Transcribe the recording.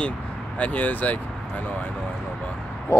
And he was like, I know, I know, I know, but.